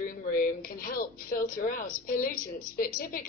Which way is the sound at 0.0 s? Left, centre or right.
Left.